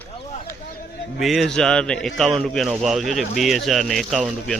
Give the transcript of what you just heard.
2051 રૂપિયાનો ભાવ છે. 2051 રૂપિયાનો.